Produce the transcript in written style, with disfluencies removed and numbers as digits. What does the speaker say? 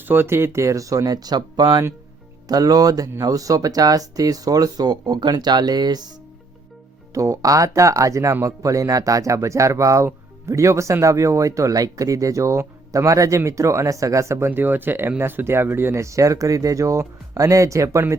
100થી 1356, તલોદ 950થી 1639. તો આ હતા આજના મગફળીના તાજા બજાર ભાવ. વિડીયો પસંદ આવ્યો હોય તો લાઈક કરી દેજો. તમારા જે મિત્રો અને સગા સંબંધીઓ છે એમના સુધી આ વિડીયોને શેર કરી દેજો અને જે પણ